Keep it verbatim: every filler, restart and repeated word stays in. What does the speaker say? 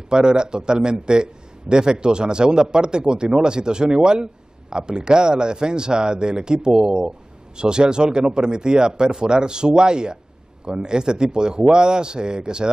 Disparo era totalmente defectuoso. En la segunda parte continuó la situación igual, aplicada la defensa del equipo Social Sol, que no permitía perforar su valla con este tipo de jugadas eh, que se da.